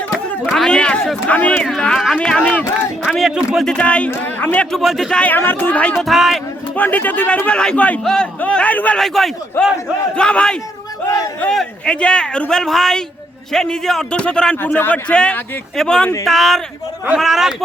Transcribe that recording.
আমি আমি আমি আমি আমি একটু বলতে চাই, আমি একটু বলতে চাই, আমার দুই ভাই কোথায়? পন্ডিতের দুই ভাই, রুবেল ভাই কই? এই রুবেল ভাই কই? জোয়া ভাই, এই যে রুবেল ভাই, সে নিজে অর্ধশত রান পূর্ণ করছে এবং তার আমার আর এক।